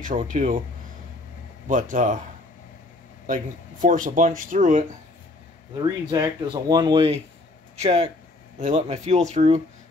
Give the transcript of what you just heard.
Nitro too, but I can force a bunch through it. The reeds act as a one-way check. They let my fuel through.